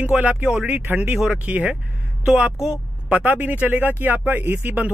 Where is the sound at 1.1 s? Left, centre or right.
Centre.